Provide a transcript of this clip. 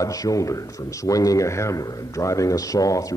Shouldered from swinging a hammer and driving a saw through.